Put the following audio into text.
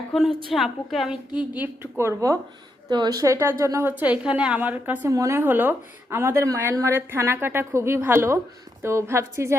এখন হচ্ছে আপুকে আমি কি গিফট করব, তো সেটার জন্য হচ্ছে এখানে আমার কাছে মনে হলো আমাদের মায়ানমারের থানাকাটা খুবই ভালো। তো ভাবছি যে।